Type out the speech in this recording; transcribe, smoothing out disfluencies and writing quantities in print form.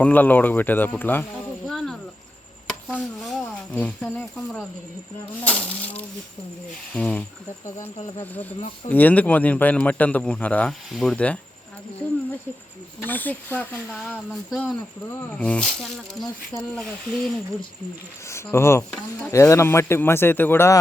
కుండలల్లో ఉడకబెట్టేది అప్పట్లో. గోనల్లో. కొండలు తీసుకొని కుమ్మరాల దగ్గర ఇప్పుడు ఉన్నాయి కదా, మేము పెట్టుకుంది. దట్ట దాంట్లో పెద్ద పెద్ద మొక్కలు. ఎందుకు మా దీనిపైన మట్టి అంతా పూసినారా బూడిదే? అది మసిక్పోకుండా మనం తోమినప్పుడు మసి తెల్లగా క్లీన్ గుడుస్తుంది. ఓహో, ఏదైనా మట్టి మసి అయితే కూడా.